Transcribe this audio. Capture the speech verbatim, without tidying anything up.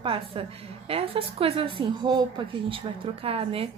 Passa essas coisas assim, roupa que a gente vai trocar, né?